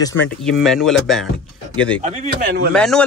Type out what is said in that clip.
Adjustment, ये manual है band, ये देख अभी भी मैनुअल।